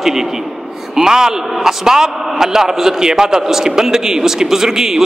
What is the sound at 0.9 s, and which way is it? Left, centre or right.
A man's voice, centre.